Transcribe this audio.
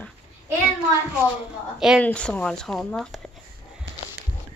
In my holma. In someone's holma.